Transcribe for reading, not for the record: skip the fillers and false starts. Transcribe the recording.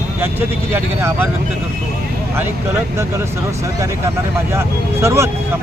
यांचे देखील या ठिकाणी आभार व्यक्त करतो आणि कळत न कळत सर्व सहकार्य करणारे माझ्या सर्वच.